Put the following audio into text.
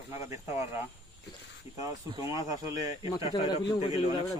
আপনারা দেখতা পাররা, ইটা ছোট মাছ আসলে একটা একটা করে তুলতে গেলে অনেক।